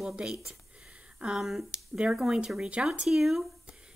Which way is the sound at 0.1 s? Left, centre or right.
Centre.